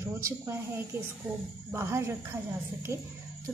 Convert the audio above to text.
हो चुका है कि इसको बाहर रखा जा सके। तो।